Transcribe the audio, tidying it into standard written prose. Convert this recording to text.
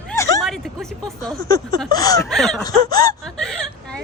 그 말이 듣고 싶었어.